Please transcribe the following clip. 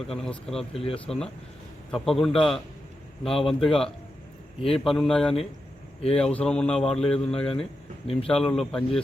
నమస్కారాలు తెలియజేస్తున్నా. తప్పకుండా నా వంతుగా ఏ పనున్నా కానీ, ఏ అవసరం ఉన్నా, వాడలేదు ఉన్నా కానీ నిమిషాలలో పనిచేసి.